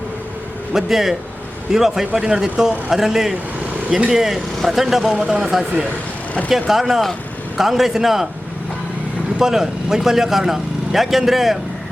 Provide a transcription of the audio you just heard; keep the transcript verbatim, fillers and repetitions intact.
ಮಧ್ಯೆ ತೀವ್ರ ಪೈಪೋಟಿ ನಡೆದಿತ್ತು. ಅದರಲ್ಲಿ N D A ಪ್ರಚಂಡ ಬಹುಮತವನ್ನು ಸಾಧಿಸಿದೆ. ಅದಕ್ಕೆ ಕಾರಣ ಕಾಂಗ್ರೆಸ್ಸಿನ ವಿಫಲ ವೈಫಲ್ಯ ಕಾರಣ. ಯಾಕೆಂದರೆ.